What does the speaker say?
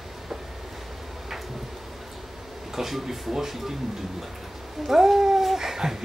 Because before she didn't do like that. I